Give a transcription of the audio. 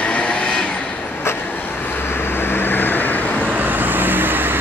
(no speech)